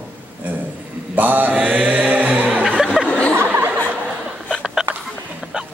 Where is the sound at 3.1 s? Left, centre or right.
Left.